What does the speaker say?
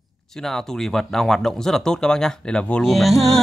Chức năng auto reverb đang hoạt động rất là tốt các bác nhá. Đây là volume này.